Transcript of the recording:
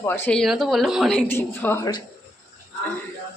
সেই জন্য তো বললাম অনেকদিন পর।